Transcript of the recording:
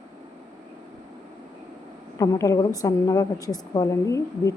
టమాటాలు కూడా సన్నగా కట్ చేసుకోవాలండి.